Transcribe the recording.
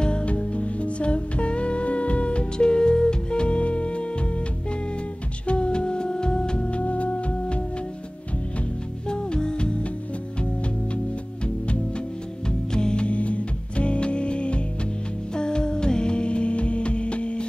Surround you pain and joy. No one can take away.